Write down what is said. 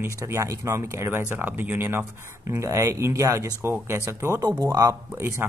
Minister या economic adviser of the Union of India जिसको कह सकते हो, तो वो आप इस।